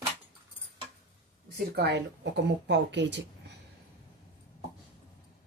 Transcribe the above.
ఉసిరికాయలు ఒక 3/4 కేజీ.